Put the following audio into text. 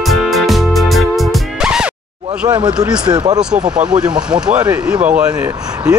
Уважаемые туристы, пару слов о погоде в Махмутларе и в Алании.